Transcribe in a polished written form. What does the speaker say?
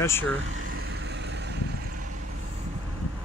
Sure.